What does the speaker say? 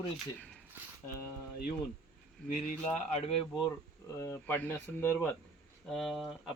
येथे येऊन विहिरीला आडवे बोर पाडण्यासंदर्भात.